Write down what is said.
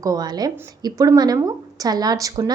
ఇప్పుడు మనము చల్లార్చుకున్న.